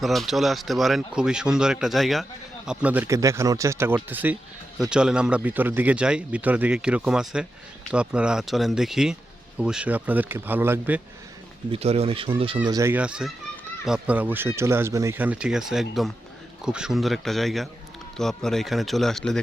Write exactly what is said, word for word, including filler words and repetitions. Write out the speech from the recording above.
আপনারা চলে আসতে পারেন, খুবই সুন্দর একটা জায়গা, আপনাদেরকে দেখানোর চেষ্টা করতেছি। তো চলেন আমরা ভিতরের দিকে যাই, ভিতরের দিকে কীরকম আছে তো আপনারা চলেন দেখি, অবশ্যই আপনাদেরকে ভালো লাগবে। ভিতরে অনেক সুন্দর সুন্দর জায়গা আছে, তো আপনারা অবশ্যই চলে আসবেন এখানে, ঠিক আছে? একদম খুব সুন্দর একটা জায়গা, তো আপনারা এখানে চলে আসলে।